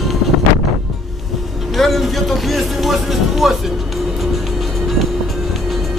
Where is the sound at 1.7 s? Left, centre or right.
Centre.